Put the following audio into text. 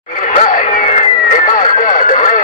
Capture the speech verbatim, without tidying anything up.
Back. Hey, my squad, the main.